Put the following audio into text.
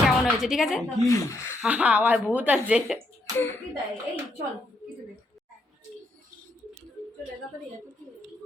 কেমন হয়েছে, ঠিক আছে? আমার ভূত আছে। এই চল।